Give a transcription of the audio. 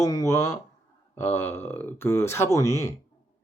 원본과 그 사본이.